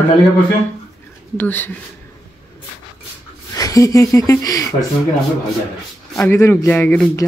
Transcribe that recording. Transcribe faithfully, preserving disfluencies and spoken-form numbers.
डालेगा परफ्यूम? दूसरे परफ्यूम के नाम पे भाग जाता है। अभी तो रुक गया, रुक गया।